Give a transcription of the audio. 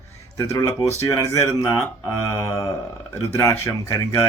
ഇത്തരത്തിലുള്ള positive energy തരുന്ന രുദ്രാക്ഷം, കരിങ്കാലി.